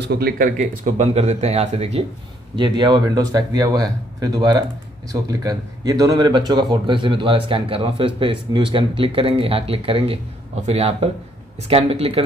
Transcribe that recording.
इसको क्लिक करके इसको बंद कर देते हैं। यहाँ से देखिए ये दिया हुआ विंडोज़ फैक्ट दिया हुआ है, फिर दोबारा इसको क्लिक कर, ये दोनों मेरे बच्चों का फोटो है इसलिए मैं दोबारा स्कैन कर रहा हूँ। फिर इस पर न्यू स्कैन पर क्लिक करेंगे, यहाँ क्लिक करेंगे और फिर यहाँ पर स्कैन पे क्लिक कर।